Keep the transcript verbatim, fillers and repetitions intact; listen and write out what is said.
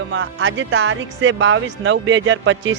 આજે તારીખ છે બાવીસ નવ બે હજાર પચીસ.